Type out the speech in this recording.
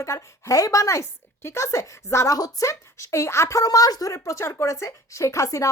হ্যাঁ বানাইছে, ঠিক আছে? যারা হচ্ছে এই 18 মাস ধরে প্রচার করেছে শেখ হাসিনা।